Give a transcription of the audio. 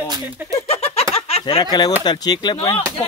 ¿Será que le gusta el chicle, pues?